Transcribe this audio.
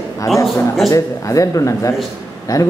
అదే అంటున్నాను సార్. దాని.